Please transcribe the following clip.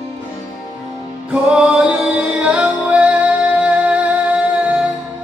Call you Yahweh.